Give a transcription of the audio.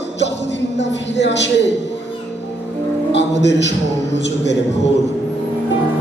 যতদিন না ফিরে আসে আমাদের স্বর্ণযুগের ভোর।